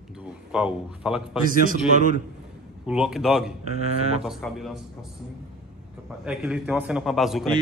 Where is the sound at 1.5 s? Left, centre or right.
Right.